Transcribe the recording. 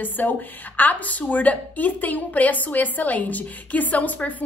Absurda e tem um preço excelente, que são os perfumes.